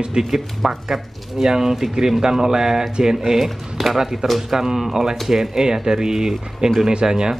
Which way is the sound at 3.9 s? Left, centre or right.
Centre.